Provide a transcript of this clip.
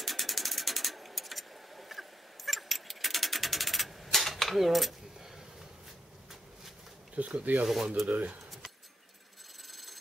Alright, just got the other one to do.